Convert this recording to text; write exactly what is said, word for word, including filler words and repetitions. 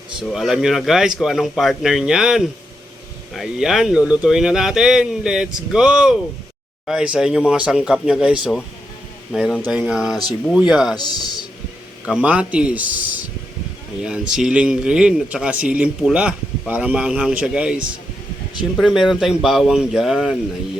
So alam nyo na guys kung anong partner niyan. Ayan, lulutuin na natin. Let's go! Guys, sa inyong mga sangkap niya guys, oh. Mayroon tayong uh, sibuyas, kamatis, ayan, siling green at saka siling pula para maanghang siya guys. Siyempre meron tayong bawang dyan. Ayan.